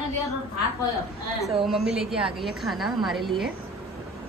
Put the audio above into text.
So mummy लेके आ गई है खाना हमारे लिए।